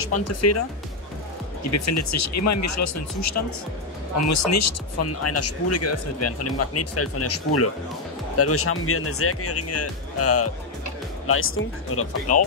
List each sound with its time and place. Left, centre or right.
0.0 s speech: left